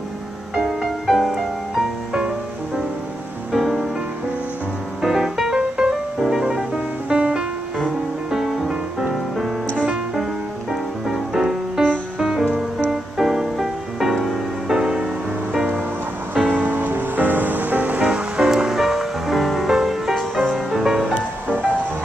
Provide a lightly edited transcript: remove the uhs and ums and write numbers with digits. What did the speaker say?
(no speech)